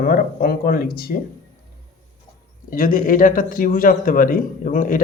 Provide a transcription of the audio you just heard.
আমার অঙ্কন লিখছি। যদি এইটা একটা ত্রিভুজ আঁকতে পারি এবং এটা।